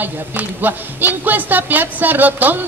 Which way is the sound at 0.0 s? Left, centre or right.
Right.